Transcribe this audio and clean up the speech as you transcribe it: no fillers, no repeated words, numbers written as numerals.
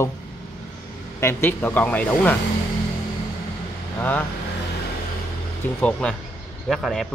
Tem tiết rồi còn đầy đủ nè. Đó. Chân phuộc nè, rất là đẹp.